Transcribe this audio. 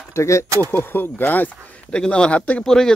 এটাকে ও হো হো গাছ, এটা কিন্তু আমার হাত থেকে পড়ে গেছে।